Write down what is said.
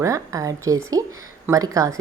కూడా యాడ్ చేసి మరి కాసేపు.